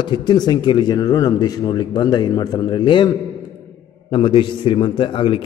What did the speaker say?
ಹೆಚ್ಚಿನ ಸಂಖ್ಯೆಯಲ್ಲಿ ಜನರು ನಮ್ಮ ದೇಶ ನೋಡ್ಲಿಕ್ಕೆ ಬಂದ ಏನು ಮಾಡ್ತಾರೆ ಅಂದ್ರೆ ಇಲ್ಲಿ ನಮ್ಮ ದೇಶ ಶ್ರೀಮಂತ ಆಗಲಿಕ್ಕೆ.